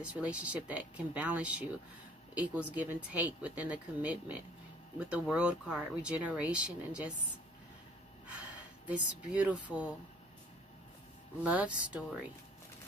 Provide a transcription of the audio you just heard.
This relationship that can balance you equals give and take within the commitment, with the World card, regeneration, and just this beautiful love story.